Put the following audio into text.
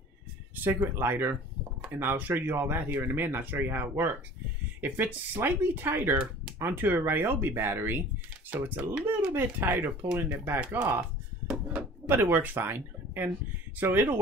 Cigarette lighter, and I'll show you all that here in a minute. I'll show you how it works. It fits slightly tighter onto a Ryobi battery, so it's a little bit tighter pulling it back off, but it works fine. And so it'll